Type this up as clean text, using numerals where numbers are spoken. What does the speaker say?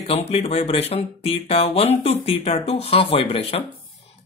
Complete vibration theta 1 to theta 2 half vibration.